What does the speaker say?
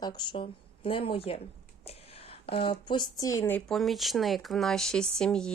Так що не моє. Постійний помічник в нашій сім'ї.